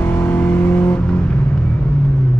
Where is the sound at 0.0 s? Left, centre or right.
Left.